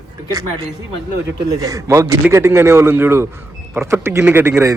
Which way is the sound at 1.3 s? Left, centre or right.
Centre.